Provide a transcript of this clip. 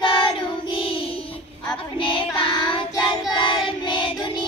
करूंगी, अपने पाँव चलकर मैं दुनिया।